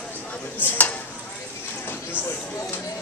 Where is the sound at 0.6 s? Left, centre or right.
Left.